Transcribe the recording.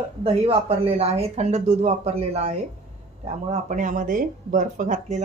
दही वापरलेलं आहे, थंड दूध वापरलेलं आहे, त्यामुळं आपण यामध्ये बर्फ घातलेला.